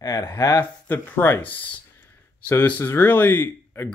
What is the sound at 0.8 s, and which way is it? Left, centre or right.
Speech, left.